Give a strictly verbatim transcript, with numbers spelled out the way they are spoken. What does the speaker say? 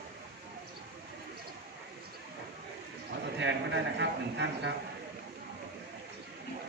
ขอตัวแทนก็ได้นะครับหนึ่งท่านครับ